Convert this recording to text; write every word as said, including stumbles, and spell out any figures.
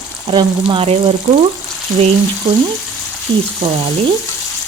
రంగు మారే వరకు వేయించుకొని తీసుకోవాలి.